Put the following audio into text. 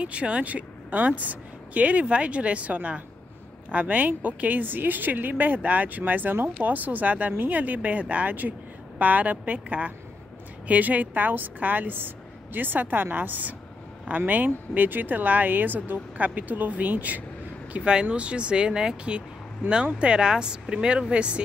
Antes que ele vai direcionar. Amém? Porque existe liberdade, mas eu não posso usar da minha liberdade para pecar. Rejeitar os cálices de Satanás. Amém? Medita lá Êxodo capítulo 20, que vai nos dizer, né, que não terás, primeiro versículo,